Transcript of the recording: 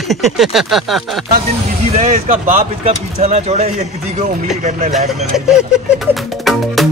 दिन बिजी रहे, इसका बाप इसका पीछा ना छोड़े, ये किसी को उंगली करने लायक नहीं।